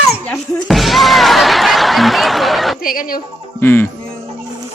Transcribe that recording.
เทกันอยู่ อืม หนึ่ง